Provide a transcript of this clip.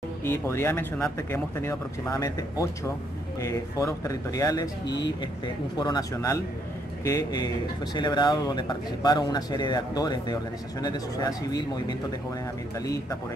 Y podría mencionarte que hemos tenido aproximadamente 8 foros territoriales y un foro nacional que fue celebrado donde participaron una serie de actores de organizaciones de sociedad civil, movimientos de jóvenes ambientalistas, por